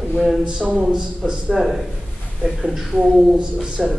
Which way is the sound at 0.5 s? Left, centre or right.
Centre.